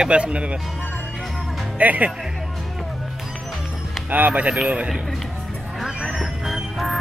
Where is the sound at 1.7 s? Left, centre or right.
Right.